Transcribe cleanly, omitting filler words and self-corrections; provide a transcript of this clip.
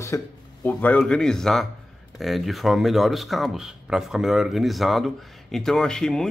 Você vai organizar de forma melhor os cabos, para ficar melhor organizado. Então eu achei muito